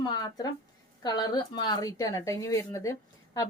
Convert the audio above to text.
മാത്രം കളറ് മാറിയിട്ടാണ് കേട്ടോ ഇനി വരുന്നത്. ആ.